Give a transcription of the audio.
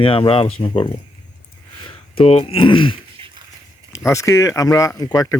নিয়ে আমরা আলোচনা করব। তো আজকে আমরা কয়েকটা।